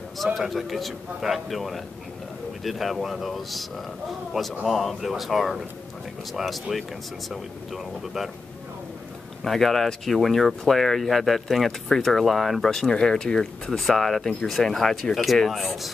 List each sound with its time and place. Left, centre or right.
0.2 s speech: centre
9.4 s speech: centre